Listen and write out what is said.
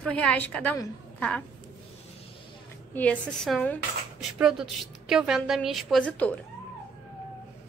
R$ cada um, tá? E esses são os produtos que eu vendo da minha expositora.